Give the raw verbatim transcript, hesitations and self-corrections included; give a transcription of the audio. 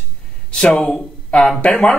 So, um, Ben, why don't